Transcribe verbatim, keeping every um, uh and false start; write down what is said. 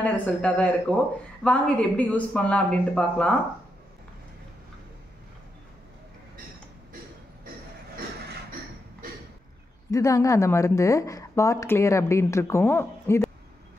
ரிசல்ட்டாக தான் இருக்கும். வாங்க இது எப்படி யூஸ் பண்ணலாம் அப்படின்ட்டு பார்க்கலாம். இதுதாங்க அந்த மருந்து, வார்ட் கிளியர் அப்படின்ட்டு இருக்கும். இது.